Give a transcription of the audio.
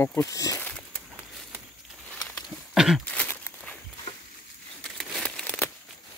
Fokus.